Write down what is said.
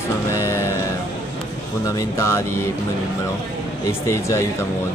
Secondo me fondamentali come numero e stage aiuta molto.